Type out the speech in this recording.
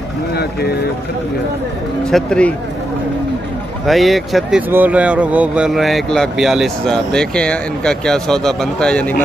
36। भाई 1.36 बोल रहे हैं और वो बोल रहे हैं 1,42,000। देखें इनका क्या सौदा बनता है या नहीं।